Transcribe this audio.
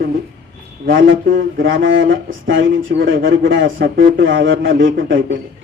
ఉంది. వాళ్లకు గ్రామాల స్థాయి నుంచి కూడా ఎవరికి కూడా సపోర్టు ఆదరణ లేకుండా అయిపోయింది.